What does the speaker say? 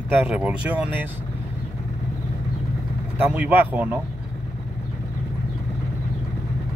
Revoluciones. Está muy bajo, ¿no?